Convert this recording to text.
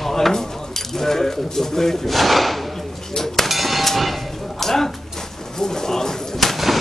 Mais on sentait que.